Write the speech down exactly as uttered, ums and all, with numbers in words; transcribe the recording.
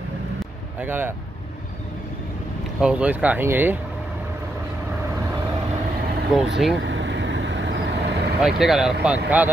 Aí, galera. Olha os dois carrinhos aí. Golzinho. Olha aqui, galera, pancada.